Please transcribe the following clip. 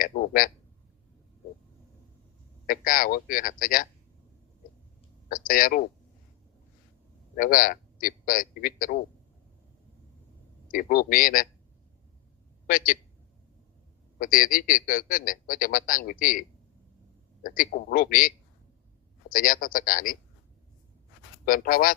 8 รูปนะ และ9ก็คือหัตถยะ รูป แล้วก็10ก็ชีวิตรูป10รูปนี้นะ เมื่อจิต ปฏิที่จิตเกิดขึ้นเนี่ยก็จะมาตั้งอยู่ที่กลุ่มรูปนี้ หัตถยทัศกานี้ ส่วนภาวะ